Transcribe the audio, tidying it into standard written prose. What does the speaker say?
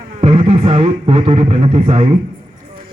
Pranathi Sai, Pothuri Pranathi Sai.